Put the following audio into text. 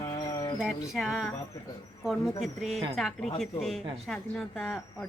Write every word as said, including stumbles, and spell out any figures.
ব্যবসা, কর্মক্ষেত্রে, হ্যাঁ। চাকরি ক্ষেত্রে হ্যাঁ। স্বাধীনতা।